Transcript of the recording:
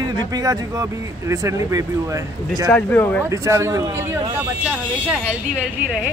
दीपिका जी को अभी recently baby हुआ है, डिस्चार्ज भी हो गए। डिस्चार्ज भी हो गए। उनके लिए उनका बच्चा हमेशा हेल्दी वेल्दी रहे।